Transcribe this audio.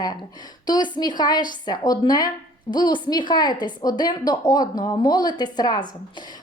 Ти усміхаєшся одне, ви усміхаєтесь один до одного, молитесь разом.